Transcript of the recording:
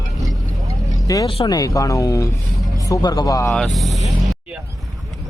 1391, super કપાસ.